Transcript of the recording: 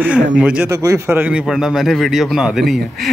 मुझे तो कोई फ़र्क नहीं पड़ना, मैंने वीडियो बना देनी है।